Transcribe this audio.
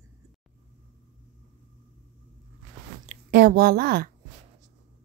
And voila.